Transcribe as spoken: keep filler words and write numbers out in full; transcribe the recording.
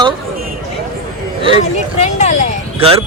एक हल्ली ट्रेंड आलाय. घर.